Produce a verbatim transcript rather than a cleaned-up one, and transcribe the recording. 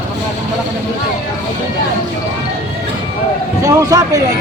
Siya ho sabi.